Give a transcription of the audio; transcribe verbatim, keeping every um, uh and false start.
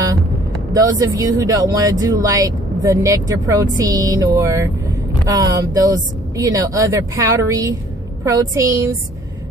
Those of you who don't want to do like the Nectar protein or um, those, you know, other powdery proteins,